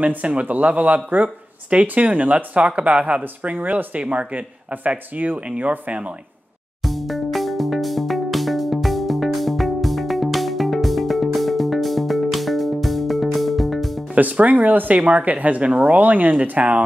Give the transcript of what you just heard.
Minson with the Level Up Group. Stay tuned and let's talk about how the spring real estate market affects you and your family. The spring real estate market has been rolling into town.